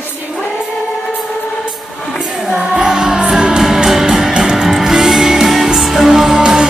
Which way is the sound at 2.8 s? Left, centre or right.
Centre.